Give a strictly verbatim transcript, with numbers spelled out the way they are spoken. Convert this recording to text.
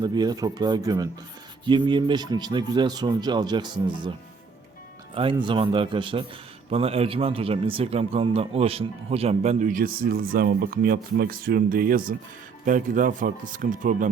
Bir yere toprağa gömün. yirmi yirmi beş gün içinde güzel sonucu alacaksınızdır. Aynı zamanda arkadaşlar, bana Ercüment Hocam Instagram kanalından ulaşın. Hocam ben de ücretsiz yıldızname bakımı yaptırmak istiyorum diye yazın. Belki daha farklı sıkıntı problem.